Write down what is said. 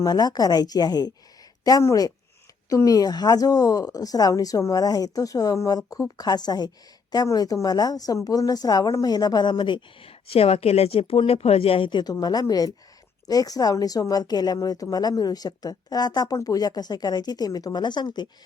तुम्हाला करायची आहे. त्यामुळे तुम्ही हा जो श्रावणी सोमवार आहे तो सोमवार खूप खास आहे. त्यामुळे तुम्हाला संपूर्ण श्रावण महिनाभरामध्ये सेवा केल्याचे पुण्यफळ जे आहे ते तुम्हाला मिळेल. एक श्रावणी सोमवार केल्यामुळे तुम्हाला मिळू शकतं. तर आता आपण पूजा कसं करायची ते मी तुम्हाला सांगते.